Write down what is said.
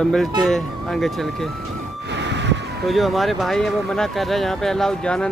मिलते हैं आगे चल के। तो जो हमारे भाई हैं वो मना कर रहे हैं यहाँ पे अलाउ जाना।